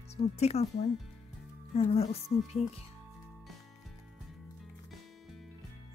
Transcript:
So we'll take off one and have a little sneak peek.